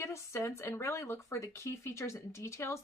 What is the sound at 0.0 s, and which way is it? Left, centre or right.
Speech, left.